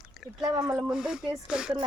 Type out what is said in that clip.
ఇట్లా మమ్మల్ని ముందుకు తీసుకెళ్తున్న.